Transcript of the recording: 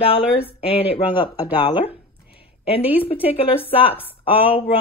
And it rung up $1. And these particular socks all